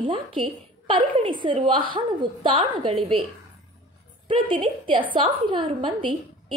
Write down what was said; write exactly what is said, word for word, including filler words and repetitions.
ಇಲಾಖೆ ಪರಿಗಣಿಸಿರುವ ಹಲವು ತಾಣಗಳಿವೆ. ಪ್ರತಿನಿತ್ಯ ಸಾವಿರಾರು ಮಂದಿ.